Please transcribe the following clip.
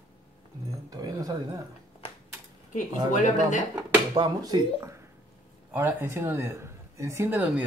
Ya, todavía no sale nada. ¿Qué? ¿Y se vuelve a prender? Lo tapamos, sí. Ahora enciende la unidad. Enciende la unidad.